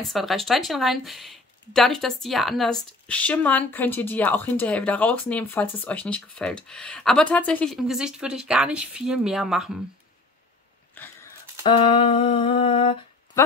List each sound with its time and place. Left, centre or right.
0.0 s speech: centre
11.0 s a sound: centre
11.6 s speech: left